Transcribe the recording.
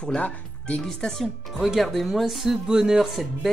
Pour la dégustation. Regardez-moi ce bonheur, cette belle